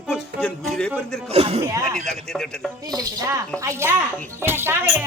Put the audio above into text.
என் உயிரே பிரிந்திருக்கும். அப்படியா? தண்ணீர் தாக தீர்ந்து விட்டது. தீர்ந்து விட்டதா? ஐயா, எனக்காக.